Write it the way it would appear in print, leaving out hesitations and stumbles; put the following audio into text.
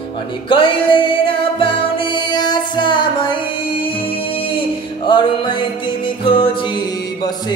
अनि कहिले नपाउने आशामै अरूमै तिमी खोजी बसे।